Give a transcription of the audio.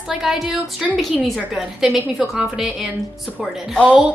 like I do. String bikinis are good. They make me feel confident and supported. Oh